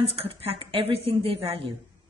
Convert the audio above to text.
Could pack everything they value.